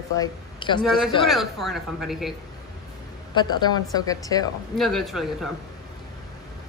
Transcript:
Like just as No, this is what I look for in a funfetti cake. But the other one's so good too. No, that's really good too.